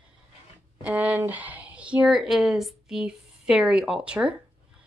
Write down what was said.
And here is the fairy altar.